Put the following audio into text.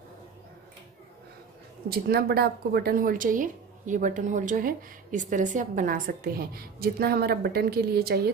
जितना बड़ा आपको बटन होल चाहिए ये बटन होल जो है इस तरह से आप बना सकते हैं। जितना हमारा बटन के लिए चाहिए।